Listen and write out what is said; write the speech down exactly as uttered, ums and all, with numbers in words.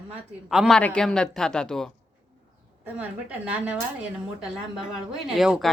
અમારે કેમ નથી થતા તો? તમારે બેટા નાના વાળ, એને મોટા લાંબા વાળ હોય ને. એવું.